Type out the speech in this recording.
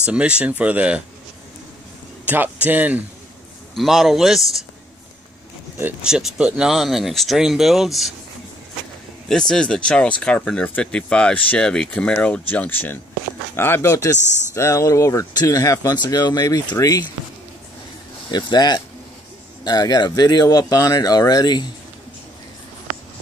Submission for the top 10 model list that Chip's putting on in Extreme Builds. This is the Charles Carpenter 55 Chevy Camaro Junction. I built this a little over 2.5 months ago, maybe 3, if that. I got a video up on it already.